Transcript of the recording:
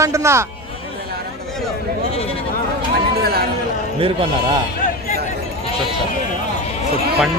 అంటున్నా. మీరు కొన్నారా? సో.